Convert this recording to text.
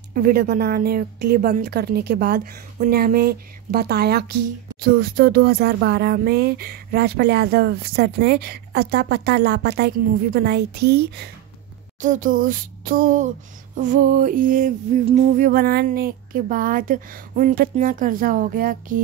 Video बनाने के लिए बंद करने के बाद उन्हें हमें बताया कि दोस्तों 2012 में राजपाल यादव सर ने अता पता लापता एक मूवी बनाई थी। तो दोस्तों वो ये मूवी बनाने के बाद उन पर इतना कर्जा हो गया कि।